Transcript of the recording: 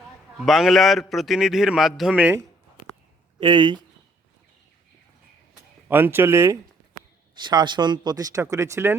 বাংলার প্রতিনিধির মাধ্যমে এই অঞ্চলে শাসন প্রতিষ্ঠা করেছিলেন।